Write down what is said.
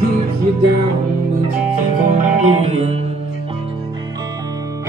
Kick you down, but you keep on going.